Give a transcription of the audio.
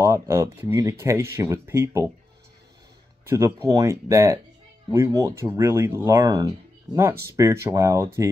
Lot of communication with people to the point that we want to really learn, not spirituality.